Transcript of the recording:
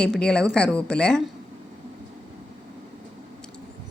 கைப்பிடி அளவு கருவேப்பிலை.